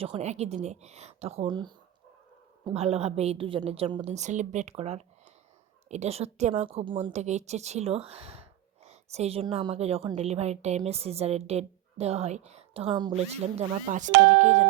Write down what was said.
যখন একই দিনে, তখন ভালোভাবে এই দুজনের জন্মদিন সেলিব্রেট করার। এটা সত্যি আমার খুব মন থেকে ইচ্ছে ছিল। সেই জন্য আমাকে যখন ডেলিভারির টাইমে সিজারের ডেট দেওয়া হয়, তখন আমি বলেছিলাম যে আমার 5 তারিখেই যেন।